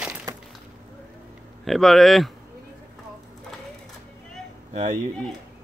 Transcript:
Hey, buddy. Yeah, you.